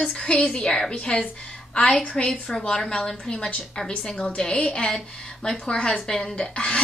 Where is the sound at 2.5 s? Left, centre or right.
Centre.